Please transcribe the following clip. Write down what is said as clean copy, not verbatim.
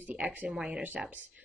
The x and y intercepts.